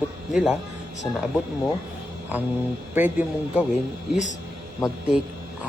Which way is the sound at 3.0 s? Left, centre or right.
Centre.